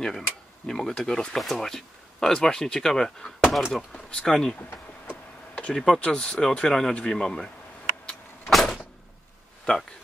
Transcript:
Nie wiem, nie mogę tego rozpracować. To jest właśnie ciekawe bardzo w Scanii. Czyli podczas otwierania drzwi mamy. Tak.